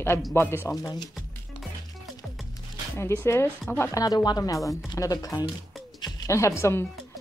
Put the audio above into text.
I bought this online. And this is another watermelon, another kind. And have some.